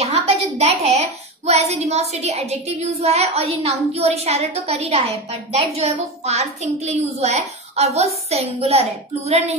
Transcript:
यहाँ पर जो दैट है वो as a demonstrative adjective use हुआ है और ये नाउन की ओर इशारा तो कर ही रहा है, पर दैट जो है वो फार थिंग के लिए यूज हुआ है और वो सिंगुलर है, प्लूरल नहीं।